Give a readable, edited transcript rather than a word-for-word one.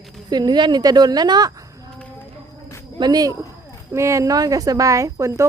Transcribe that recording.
ขึ้นเฮือนนี่แต่ดนแล้วเนาะ บัดนี้แม่นนอนก็สบายฝนตก